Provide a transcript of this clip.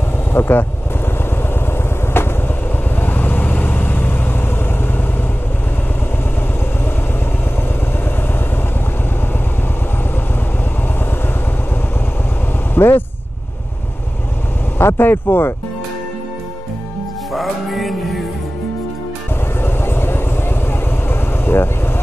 Okay. Miss, I paid for it. For me and you. Yeah.